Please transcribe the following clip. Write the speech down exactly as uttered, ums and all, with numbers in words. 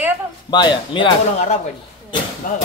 Vaya, mira. ¿Cómo los agarras, güey?